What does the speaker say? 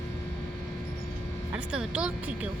알았어요. 또 튈게요.